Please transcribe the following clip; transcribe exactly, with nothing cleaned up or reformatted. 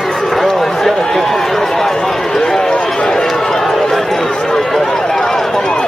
No, he's got a